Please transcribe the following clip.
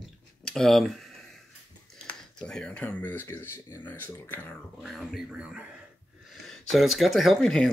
So here, I'm trying to move this, get a nice little kind of roundy round. So it's got the helping hand.